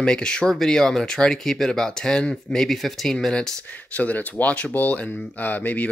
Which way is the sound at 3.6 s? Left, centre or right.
Left.